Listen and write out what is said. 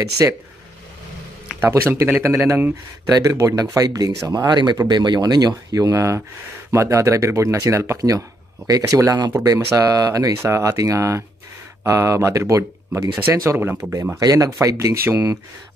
Headset. Tapos nang pinalitan nila ng driver board, nag 5 links, so maaaring may problema yung ano nyo, yung driver board na sinalpak nyo. Okay? Kasi wala nga problema sa ano eh, sa ating motherboard, maging sa sensor, walang problema. Kaya nag 5 links yung